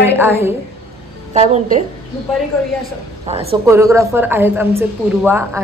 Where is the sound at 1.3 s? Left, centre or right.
Centre.